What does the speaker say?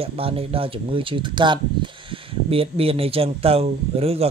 បានន័យដល់ជំងឺឈឺថ្កាត់បៀតបៀនអីចឹងទៅ ឬក៏។